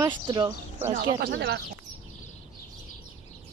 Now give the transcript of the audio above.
Nuestro. Por aquí No, va a pasar arriba. Debajo.